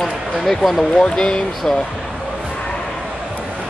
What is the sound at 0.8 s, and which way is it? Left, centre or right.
Speech, left.